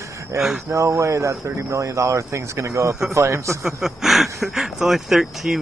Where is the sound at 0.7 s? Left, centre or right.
Right.